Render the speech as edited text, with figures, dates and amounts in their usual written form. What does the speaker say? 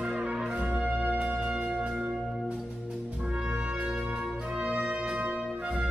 (no speech)